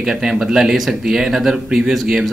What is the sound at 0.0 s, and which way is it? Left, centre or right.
Speech, centre.